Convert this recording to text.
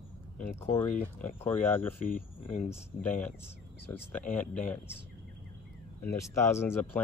And chori, like choreography, means dance. So it's the ant dance. And there's thousands of plants.